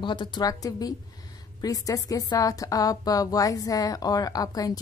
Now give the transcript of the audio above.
बहुत अट्रैक्टिव भी। प्रीस्टेस के साथ आप वाइज है और आपका।